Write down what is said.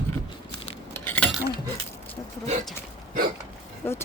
옆으로 가자.